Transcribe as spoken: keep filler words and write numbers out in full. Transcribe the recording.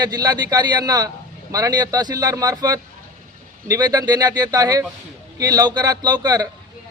जिल्हाधिकारी यांना माननीय तहसीलदार मार्फत निवेदन देण्यात येत आहे की लवकरात लवकर.